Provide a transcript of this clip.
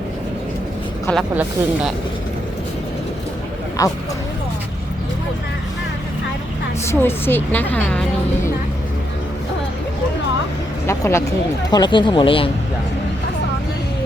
เขารับคนละครึ่งแล้ว เอา ซูชินะคะนี่ รับคนละครึ่ง คนละครึ่งทั้งหมดเลยยัง